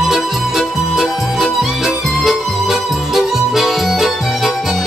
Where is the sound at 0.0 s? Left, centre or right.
Centre.